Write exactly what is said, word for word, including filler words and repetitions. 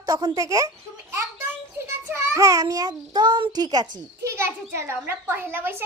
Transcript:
তখন থেকে। তুমি একদম ঠিক আছো? হ্যাঁ, আমি একদম ঠিক আছি। ঠিক আছে, চলো আমরা পহেলা বৈশাখ।